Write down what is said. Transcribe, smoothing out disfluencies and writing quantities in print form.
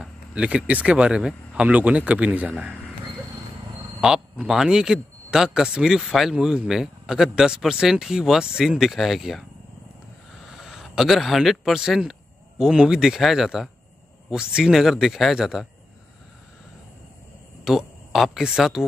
लेकिन इसके बारे में हम लोगों ने कभी नहीं जाना है। आप मानिए कि the Kashmiri file movie में अगर 10% ही वह सीन दिखाया गया, अगर 100% वो मूवी दिखाया जाता, वो सीन अगर दिखाया जाता, तो आपके साथ वो।